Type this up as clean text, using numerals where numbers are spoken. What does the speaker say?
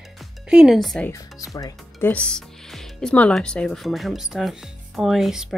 Clean and safe spray. This is my lifesaver for my hamster. I spray.